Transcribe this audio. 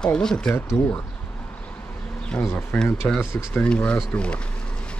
Oh, look at that door. That is a fantastic stained glass door.